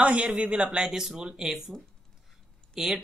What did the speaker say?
Now here we will apply this rule, if 8